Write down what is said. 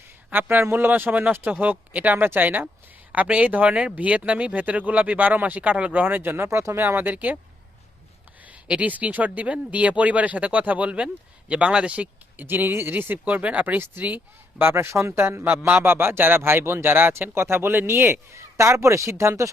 আপনার মূল্যবান সময় নষ্ট হোক এটা আমরা চাই না। আপনি এই ধরনের ভিয়েতনামি ভেতরে গোলাপি 12 মাসি কাঁঠাল গ্রহণের জন্য প্রথমে আমাদেরকে এটি স্ক্রিনশট দিবেন, দিয়ে পরিবারের সাথে কথা বলবেন যে বাংলাদেশি যিনি রিসিভ করবেন, আপনার স্ত্রী বা আপনার সন্তান বা মা বাবা যারা, ভাই বোন যারা আছেন, কথা বলে নিয়ে তারপরে সিদ্ধান্ত।